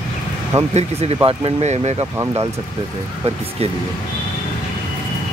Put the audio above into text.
हम फिर किसी डिपार्टमेंट में एमए का फार्म डाल सकते थे, पर किसके लिए?